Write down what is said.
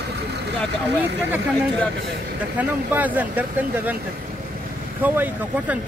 Ni fa daga nan ba Zandar ɗin da zan tafi. Kawai ka kwatanta.